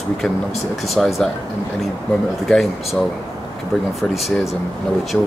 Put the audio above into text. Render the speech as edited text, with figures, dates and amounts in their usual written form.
We can obviously exercise that in any moment of the game. So we can bring on Freddie Sears and Noah Chilvers.